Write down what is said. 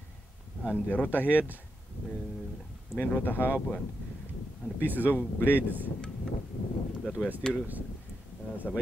And the rotor head, the main rotor hub, and pieces of blades that were still surviving.